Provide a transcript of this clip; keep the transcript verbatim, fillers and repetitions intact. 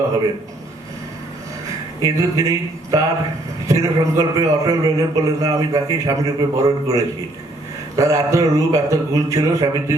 হবে। কিন্তু তিনি তার স্থির সংকল্পে অটল রইলেন, বললেন, না, আমি তাকেই স্বামীরূপে বরণ করেছি। তার এত রূপ, এত গুণ ছিল, সাবিত্রী।